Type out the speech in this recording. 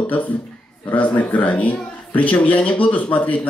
Разных граней. Причем я не буду смотреть на